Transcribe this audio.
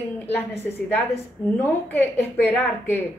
Las necesidades, no que esperar que